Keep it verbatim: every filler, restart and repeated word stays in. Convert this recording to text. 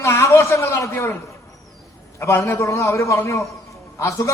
ആഘോഷങ്ങൾ നടത്തിയവരുണ്ട്. അപ്പൊ അതിനെ തുടർന്ന് അവർ പറഞ്ഞു, അസുഖം.